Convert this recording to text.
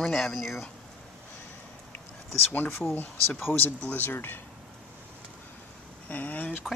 Avenue. This wonderful supposed blizzard. And there's quite